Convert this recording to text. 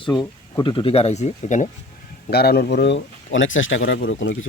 কিছু খুঁটি টুটি গাড়াইছি এখানে, গাড়ানোর পরেও অনেক চেষ্টা করার পরেও কোনো কিছু।